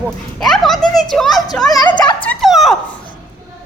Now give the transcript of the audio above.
এ দিদি চল চল, আরে যাচ্ছে তো।